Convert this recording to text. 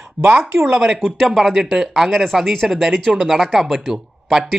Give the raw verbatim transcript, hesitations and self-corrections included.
ബാക്കിയുള്ളവരെ കുറ്റം പറഞ്ഞിട്ട് അങ്ങനെ സതീശന് ധരിച്ചുകൊണ്ട് നടക്കാൻ പറ്റുമോ? പറ്റില്ല.